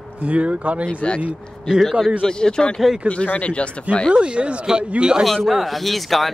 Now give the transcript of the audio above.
You hear Connor? He's like, it's okay because he's trying to justify it. He really is. He's gone.